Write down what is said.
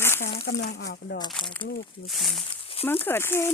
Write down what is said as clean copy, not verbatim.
นะคะกำลังออกดอกออกลูกอยู่ค่ะ มะเขือเทศ